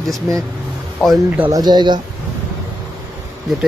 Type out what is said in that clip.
जिसमें ऑयल डाला जाएगा। ये।